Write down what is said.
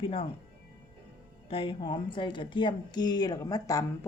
พี่น้อง ใส่หอมใส่กระเทียมจี่แล้วก็มาตำ